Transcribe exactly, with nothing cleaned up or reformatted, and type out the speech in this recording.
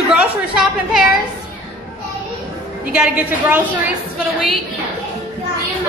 Grocery shopping, Paris? You gotta get your groceries for the week?